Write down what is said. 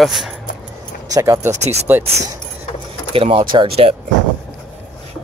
Check out those two splits. Get them all charged up.